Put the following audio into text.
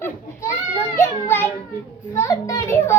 Just looking like so dirty.